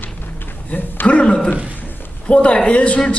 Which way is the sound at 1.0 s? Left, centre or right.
Left.